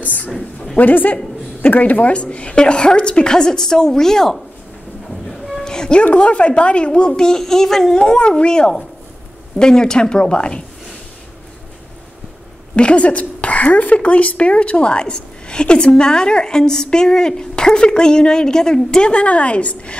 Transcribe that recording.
What is it? The Great Divorce? It hurts because it's so real. Your glorified body will be even more real than your temporal body, because it's perfectly spiritualized. It's matter and spirit perfectly united together, divinized.